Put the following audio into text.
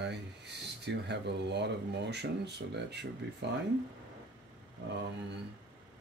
I still have a lot of motion, so that should be fine.